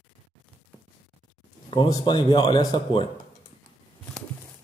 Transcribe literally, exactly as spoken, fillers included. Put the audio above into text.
Como vocês podem ver, olha essa cor.